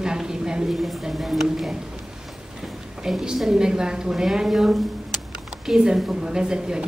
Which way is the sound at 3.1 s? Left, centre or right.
Centre.